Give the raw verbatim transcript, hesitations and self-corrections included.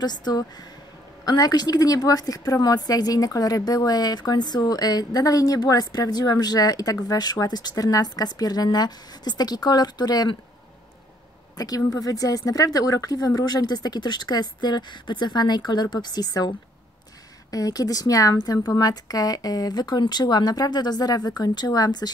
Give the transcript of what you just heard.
Prostu ona jakoś nigdy nie była w tych promocjach, gdzie inne kolory były. W końcu y, nadal jej nie było, ale sprawdziłam, że i tak weszła. To jest czternastka z Pierre René. To jest taki kolor, który, taki bym powiedziała, jest naprawdę urokliwym różem. To jest taki troszeczkę styl wycofanej Colourpop Seesaw. Kiedyś miałam tę pomadkę, wykończyłam, naprawdę do zera wykończyłam, coś.